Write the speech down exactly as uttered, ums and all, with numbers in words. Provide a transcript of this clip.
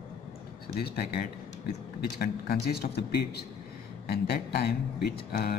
So this packet with, which con consists of the bits and that time which uh,